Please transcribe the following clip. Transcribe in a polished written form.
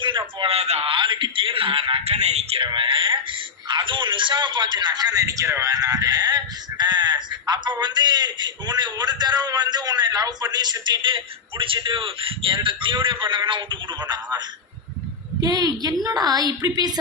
போடாத ஆளுகிட்டயே நான் நக்க நினைக்கிறவன், அதுவும் நிஷாவை பார்த்து நக்க நினைக்கிறவன் நானு. அப்ப வந்து உன்னை ஒரு தடவை வந்து உன்னை லவ் பண்ணி சுத்திட்டு புடிச்சிட்டு எந்த தேவடிய பண்ணுங்கன்னா விட்டு கொடுப்பனா? ஏய், என்னடா இப்படி பேசுற?